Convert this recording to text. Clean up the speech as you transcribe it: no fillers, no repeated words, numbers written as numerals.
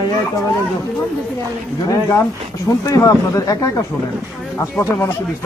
যদি গান শুনতেই হয় আপনাদের, একা একা শোনেন, আশপাশের মানুষকে।